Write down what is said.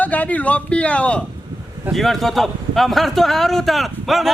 ગાડી લોબી આવે. જીવન તો અમાર તો સારું તાણ. માર.